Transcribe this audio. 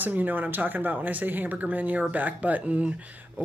You know what I'm talking about when I say hamburger menu or back button.